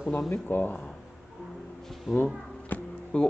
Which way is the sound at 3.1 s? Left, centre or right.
Left.